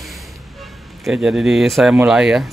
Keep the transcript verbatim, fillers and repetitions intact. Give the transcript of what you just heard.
Oke, jadi di, saya mulai ya.